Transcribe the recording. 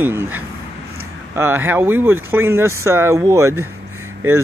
How we would clean this wood is